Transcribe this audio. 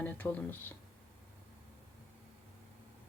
Olunuz.